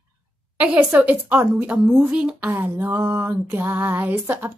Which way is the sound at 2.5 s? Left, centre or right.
Right.